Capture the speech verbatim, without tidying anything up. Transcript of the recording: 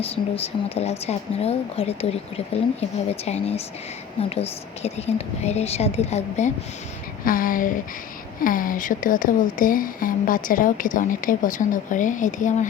নুডলসের মতো লাগছে। আপনারাও ঘরে তৈরি করে ফেলুন এভাবে চাইনিজ নুডলস, খেতে কিন্তু বাইরের স্বাদই লাগবে। আর সত্যি কথা বলতে বাচ্চারাও খেতে অনেকটাই পছন্দ করে। এদিকে আমার।